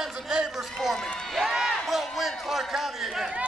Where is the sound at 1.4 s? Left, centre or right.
Centre.